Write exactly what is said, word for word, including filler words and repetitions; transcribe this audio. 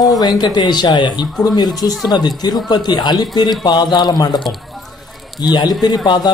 వెంకటేశాయ. ఇప్పుడు మీరు చూస్తున్నది తిరుపతి అలిపిరి పాదాల మండపం. ఈ అలిపిరి పాదాల